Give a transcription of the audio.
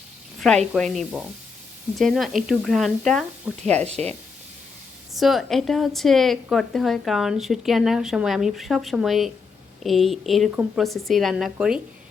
Fry করে নিব, যেন একটু ঘ্রাণটা উঠে আসে। সো এটা হচ্ছে করতে হয়, কারণ শুটকি রান্নার সময় আমি সব সময় এরকম প্রসেসেই রান্না করি।